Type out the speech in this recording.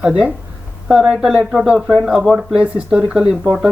ಅದೇ. Write a letter to friend about place historical importance.